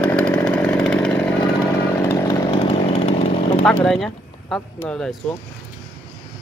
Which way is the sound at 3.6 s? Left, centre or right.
Centre.